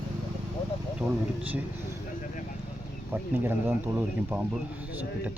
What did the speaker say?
தோல் உரித்து பட்டினி கிடந்து தான் தோல் உரிக்கும் பாம்பு. ஸோ கிட்ட.